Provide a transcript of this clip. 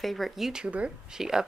Favorite YouTuber. She